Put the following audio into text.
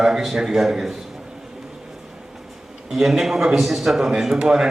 రాకేష్ రెడ్డి గారిని గెలుచుకున్నారు. ఈ ఎన్నిక ఒక విశిష్టత ఉంది. ఎందుకు అని